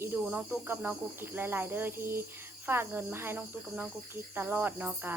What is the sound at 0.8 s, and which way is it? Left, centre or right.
Speech, right.